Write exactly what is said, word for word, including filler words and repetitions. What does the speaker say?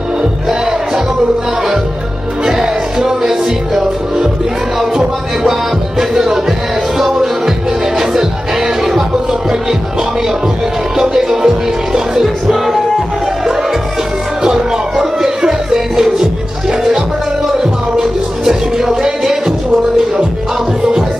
네, 작업으로 남은 cash, 그러면 seatbelt. 비트나 초반에 rhyme, digital dash. Flow는 맥들의 S L I M. 바쁜 so perky, mommy a perky. 경쟁은 무의미, 정신은 Cut 'em off, all the fake friends and haters. Yeah, I'm running on the Power Rangers. Send me your gang gang, put you on a nigga. I'm so.